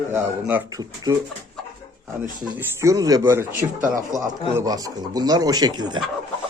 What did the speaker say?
Ya bunlar tuttu. Hani siz istiyorsunuz ya böyle çift taraflı atkılı baskılı. Bunlar o şekilde.